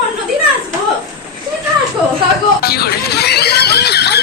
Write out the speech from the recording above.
অন্যদিন আসবো, তুমি থাকো। থাকো।